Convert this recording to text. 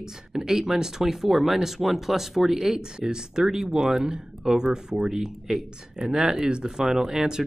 And 8 minus 24 minus 1 plus 48 is 31 over 48. And that is the final answer.